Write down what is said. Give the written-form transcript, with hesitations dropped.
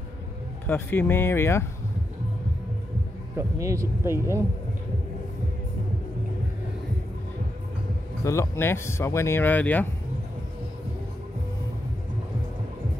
Perfumeria. Got the music beating. The Loch Ness, I went here earlier.